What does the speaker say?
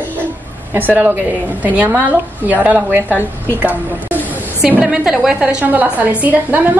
Eso era lo que tenía malo y ahora las voy a estar picando. Simplemente le voy a estar echando la salecita. Dame más.